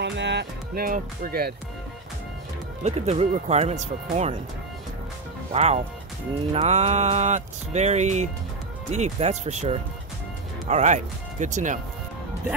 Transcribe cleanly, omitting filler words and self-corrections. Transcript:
On that? No, we're good. Look at the root requirements for corn. Wow, not very deep, that's for sure. All right, good to know.